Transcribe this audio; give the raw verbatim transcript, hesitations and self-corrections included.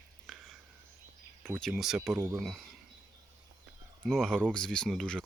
Потім усе поробимо. Ну, а горох, звісно, дуже.